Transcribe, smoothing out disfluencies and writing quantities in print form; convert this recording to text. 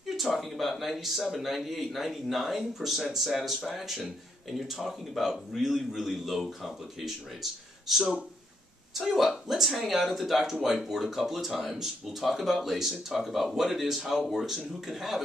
You're talking about 97, 98, 99% satisfaction, and you're talking about really, really low complication rates. So, tell you what, let's hang out at the Dr. Whiteboard a couple of times. We'll talk about LASIK, talk about what it is, how it works, and who can have it.